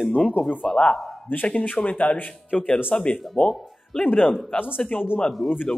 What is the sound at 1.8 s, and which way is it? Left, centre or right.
Speech, left.